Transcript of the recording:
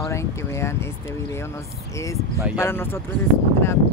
Hora en que vean este video, para nosotros es un gran